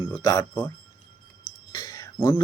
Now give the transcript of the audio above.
তারপর বন্ধু।